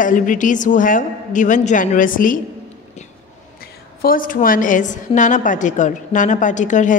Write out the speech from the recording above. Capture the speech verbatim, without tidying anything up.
Celebrities who have given generously. First one is Nana Patekar. Nana Patekar has